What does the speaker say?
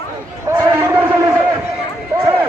Sir.